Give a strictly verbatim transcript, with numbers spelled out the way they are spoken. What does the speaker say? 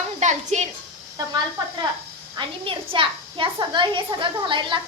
दालचीन, तमालपत्र आणि मिरच्या ह्या सगळं हे सगळं घालायला लागतं.